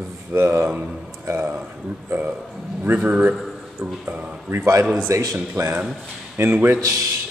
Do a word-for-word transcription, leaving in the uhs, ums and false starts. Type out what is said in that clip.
The um, uh, uh, river uh, revitalization plan, in which